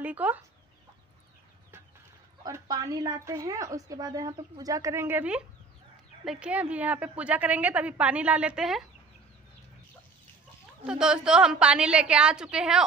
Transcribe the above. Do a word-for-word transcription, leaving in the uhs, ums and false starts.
को और पानी लाते हैं, उसके बाद यहाँ पे पूजा करेंगे। अभी देखिए अभी यहाँ पे पूजा करेंगे तभी पानी ला लेते हैं। तो दोस्तों हम पानी लेके आ चुके हैं।